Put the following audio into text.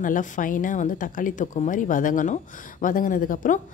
நல்லா ஃபைனாக வந்து தக்காளி தொக்கு மாதிரி வதங்கணும். வதங்கினதுக்கப்புறம்.